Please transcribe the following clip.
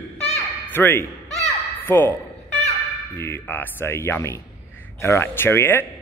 3, 4. You are so yummy. All right, Cherryette.